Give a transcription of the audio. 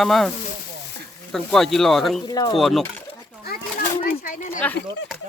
มา ทั้งก้อยจิหล่อทั้งขั่วนก จิหล่อไม่ใช้นั่นน่ะ